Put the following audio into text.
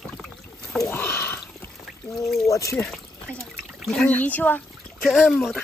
哇！我去！看一下，你看泥鳅啊，这么大。